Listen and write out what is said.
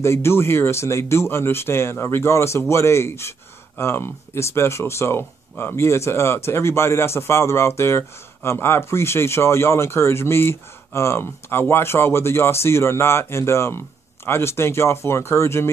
They do hear us and they do understand, regardless of what age, is special. So, yeah, to everybody that's a father out there, I appreciate y'all. Y'all encourage me. I watch y'all whether y'all see it or not. And I just thank y'all for encouraging me.